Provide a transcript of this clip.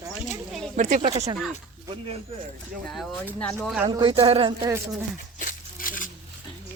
ಬರ್ತೀವಿ ಪ್ರಕಾಶ್ ಅಣ್ಣ. ಕುಯ್ತಾರ ಅಂತ ಸುಮ್ಮನೆ.